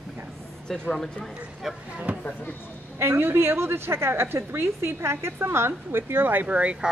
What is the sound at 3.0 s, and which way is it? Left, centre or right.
A woman's voice, right.